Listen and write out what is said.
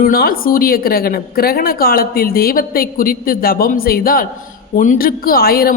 நாள் சூரிய கிரகணம். கிரகண காலத்தில் தெய்வத்தை குறித்து தபம் செய்தால் 1க்கு 1000.